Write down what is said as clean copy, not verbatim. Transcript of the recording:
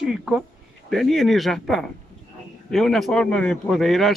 Chicos venían y raspaban. Es una forma de empoderar.